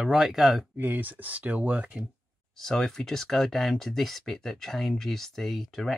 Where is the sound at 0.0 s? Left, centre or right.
Centre.